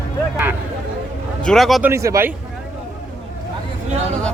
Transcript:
জোড়া কত নিছে ভাই?